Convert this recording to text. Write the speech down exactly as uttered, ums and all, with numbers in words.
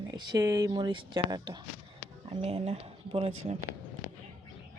সেই মরিচ চারাটা আমি এনে বলেছিলাম।